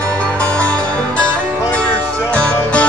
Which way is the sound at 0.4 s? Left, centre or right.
Centre.